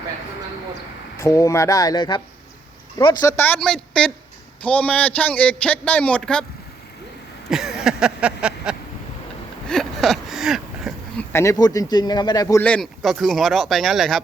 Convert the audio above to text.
แบตน้ำมันหมด โทรมาได้เลยครับ รถสตาร์ทไม่ติด โทรมาช่างเอกเช็คได้หมดครับ อันนี้พูดจริง ๆ นะครับไม่ได้พูดเล่นก็คือหัวเราะไปงั้นแหละครับ